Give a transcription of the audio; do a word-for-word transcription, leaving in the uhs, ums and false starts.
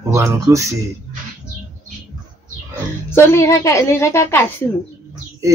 Hobane o tlo senya. So le reka le reka kasi mo?